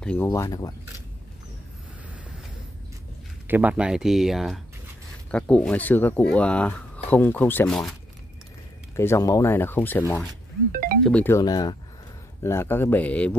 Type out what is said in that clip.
Hình oval này các bạn. Cái bạt này thì các cụ ngày xưa các cụ không xẻ mòi. Cái dòng mẫu này là không xẻ mòi. Chứ bình thường là các cái bể.